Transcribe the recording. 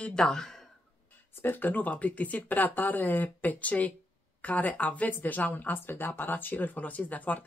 Da, sper că nu v-am plictisit prea tare pe cei care aveți deja un astfel de aparat și îl folosiți de foarte